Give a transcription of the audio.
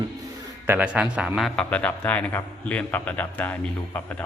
แต่ละชั้นสามารถปรับระดับได้นะครับ เลื่อนปรับระดับได้มีรูปรับระดับ